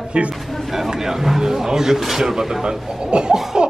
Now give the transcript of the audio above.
He's help me out. No one gives a shit about the bed.